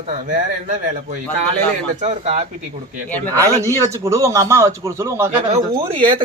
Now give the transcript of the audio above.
வேற என்ன வேலை போய் காலையில எந்திரிச்சா ஒரு காப்பி டீ குடுக்க. அதை நீ வச்சு கொடு, உங்க அம்மா வச்சு கொடு சொல்லு, உங்க அக்கா ஊரு ஏத்து.